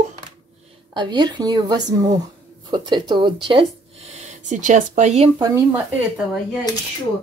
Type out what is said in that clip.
А верхнюю возьму. Вот эту вот часть. Сейчас поем. Помимо этого я еще